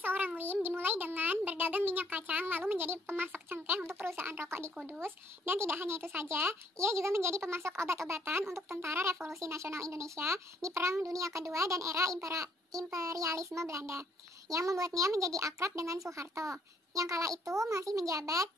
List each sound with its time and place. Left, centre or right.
0.0 s a sound: right
0.4 s a child's voice: right
14.5 s a child's voice: right